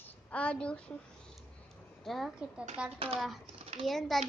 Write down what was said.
Aduh, sudah kita taruh lah. Yang tadi.